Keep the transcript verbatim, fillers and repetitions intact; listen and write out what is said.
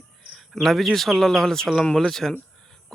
নবীজি সাল্লাহ সাল্লাম বলেছেন।